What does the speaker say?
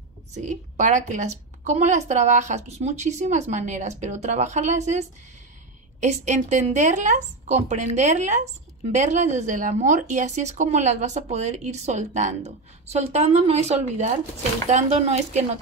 ¿Sí? Para que las, ¿cómo las trabajas? Pues muchísimas maneras, pero trabajarlas es entenderlas, comprenderlas, verlas desde el amor, y así es como las vas a poder ir soltando. Soltando no es olvidar, soltando no es que no